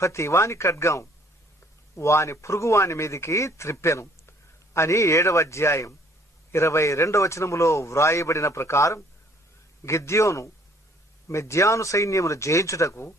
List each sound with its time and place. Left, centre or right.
0.0 s speech: left